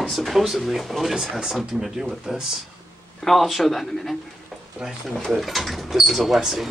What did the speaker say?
Supposedly, Otis has something to do with this. I'll show that in a minute. But I think that this is a Westie.